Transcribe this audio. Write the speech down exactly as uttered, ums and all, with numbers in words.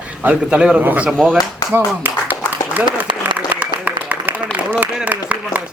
அதுக்கு தலைவர் வந்து மிஸ்டர் மோகன். முதல் ரசிகர் மன்றத்துக்கு தலைவர். அதுக்கப்புறம் எனக்கு எவ்வளோ பேர் எனக்கு ரசிகர் மன்றம்.